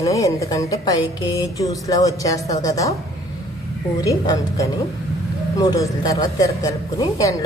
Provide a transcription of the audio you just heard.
ఎందుకంటే పైకి జ్యూస్లా వచ్చేస్తుంది కదా పూరి, అందుకని 3 రోజుల తర్వాత తిరగలుపుకుని ఎండలో.